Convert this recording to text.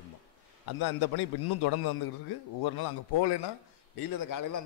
இருந்தோம். அந்த பணி இப்போ இன்னும் தொடர்ந்து வந்துக்கிட்டு இருக்குது. ஒவ்வொரு நாளும் அங்கே போகலைன்னா டெய்லி அந்த காலையில்.